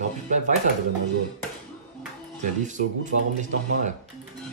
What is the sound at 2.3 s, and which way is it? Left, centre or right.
Speech, right.